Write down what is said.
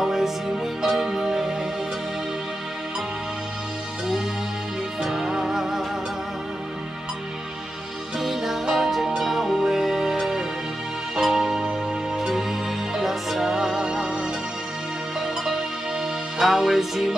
Hawezi mwingine kunifaa. Nina haja nawe kila saa, hawezi.